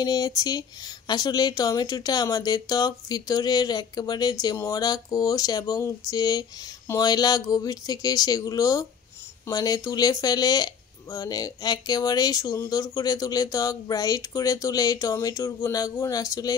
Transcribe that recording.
নিয়েছি। আসলে টমেটোটা আমাদের ত্বক ভিতরের একেবারে যে মরা কোষ এবং যে ময়লা গভীর থেকে সেগুলো মানে তুলে ফেলে, মানে একেবারেই সুন্দর করে তুলে, ত্বক ব্রাইট করে তুলে। এই টমেটোর গুণাগুণ আসলে।